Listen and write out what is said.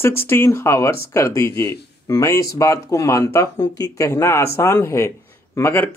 16 hours कर दीजिए। मैं इस बात को मानता हूं कि कहना आसान है, मगर।